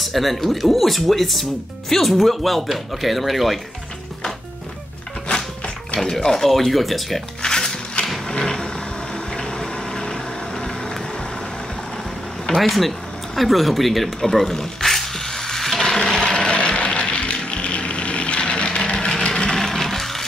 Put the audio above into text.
And then, ooh, it's feels well built. Okay, then we're gonna go like, how do we do it? Oh, you go like this, okay. Why isn't it? I really hope we didn't get a broken one.